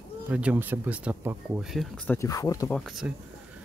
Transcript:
Пройдемся быстро по кофе. Кстати, Форт в акции.